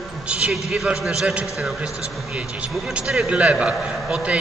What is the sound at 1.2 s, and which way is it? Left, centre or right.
Speech, centre.